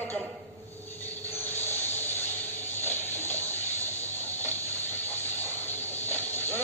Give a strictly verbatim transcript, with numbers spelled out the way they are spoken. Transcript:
Welcome.